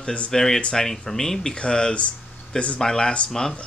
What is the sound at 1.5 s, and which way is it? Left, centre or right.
Speech, left.